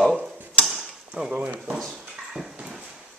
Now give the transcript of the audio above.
Oh, go in, please.